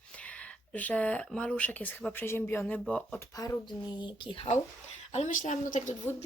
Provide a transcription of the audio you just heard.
Że maluszek jest chyba przeziębiony, bo od paru dni kichał, ale myślałam, no tak do 2